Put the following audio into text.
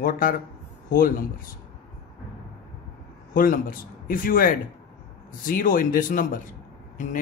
What are whole numbers? Whole numbers. If you add 0 in this number, in